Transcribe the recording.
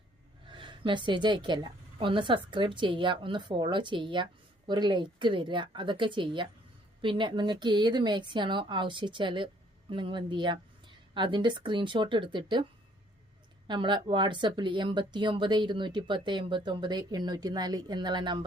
Message അയക്കല്ല. ഒന്ന് subscribe ചെയ്യുക, ഒന്ന് ഫോളോ ചെയ്യുക, ഒരു ലൈക്ക് തരിക, അതൊക്കെ ചെയ്യുക. പിന്നെ നിങ്ങൾക്ക് ഏത് മാക്സിയാണോ ആവശ്യിച്ചാൽ നിങ്ങൾ എന്ത് ചെയ്യുക, അതിന്റെ സ്ക്രീൻഷോട്ട് എടുത്തിട്ട് നമ്മളെ വാട്സപ്പിൽ 8921089804 എന്നുള്ള നമ്പർ.